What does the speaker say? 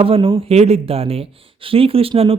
ಅವನು ಹೇಳಿದ್ದಾನೆ. ಶ್ರೀಕೃಷ್ಣನು.